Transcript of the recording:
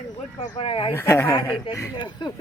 கூட்டு போகிறாங்க.